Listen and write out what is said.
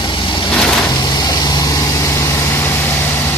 (no speech)